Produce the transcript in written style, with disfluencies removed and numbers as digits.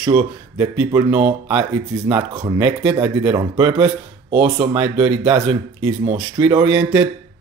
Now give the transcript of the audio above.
Sure that people know it is not connected. I did it on purpose. Also, my Dirty Dozen is more street oriented.